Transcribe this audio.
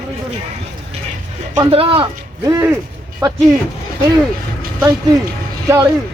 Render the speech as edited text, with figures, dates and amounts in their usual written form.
15, 20, 25, 30, 35, 40।